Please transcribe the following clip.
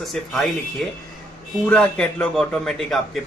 सिर्फ हाई लिखिए, पूरा कैटलॉग ऑटोमेटिक आपके।